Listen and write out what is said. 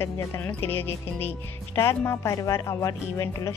కృతజ్ఞతలను తెలియజేసింది. స్టార్ మా పరివార్ అవార్డు ఈవెంట్లో.